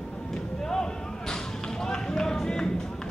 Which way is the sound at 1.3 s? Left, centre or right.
Centre.